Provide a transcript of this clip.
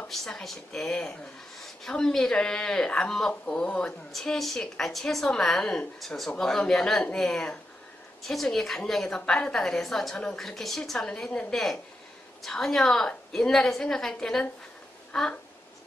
시작하실 때 현미를 안 먹고 채소만 채소 먹으면은 네, 체중이 감량이 더 빠르다 그래서 저는 그렇게 실천을 했는데 전혀 옛날에 생각할 때는 아,